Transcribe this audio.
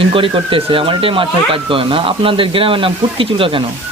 Inquiry করতে এসে আমার এটাই মাথায় কাজ করে না, আপনাদের গ্রামের নাম পুটকি চুলকা কেন?